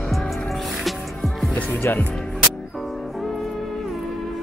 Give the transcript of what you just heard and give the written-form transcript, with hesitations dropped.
Jas hujan.